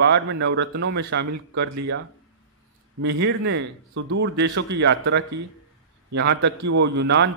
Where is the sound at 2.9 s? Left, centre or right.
Right.